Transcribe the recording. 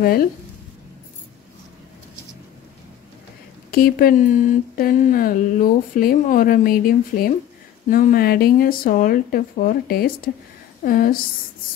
Well. Keep it in a low flame or a medium flame. Now I'm adding a salt for taste.